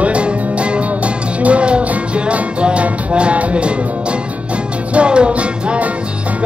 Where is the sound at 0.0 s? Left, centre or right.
Right.